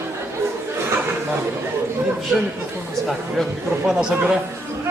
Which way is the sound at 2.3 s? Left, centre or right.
Centre.